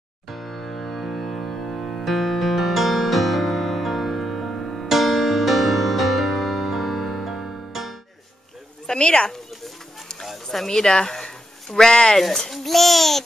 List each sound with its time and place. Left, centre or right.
0.3 s music: centre
4.8 s music: centre
8.8 s speech: left
10.2 s a sound: centre
10.7 s speech: centre
12.2 s a child's voice: centre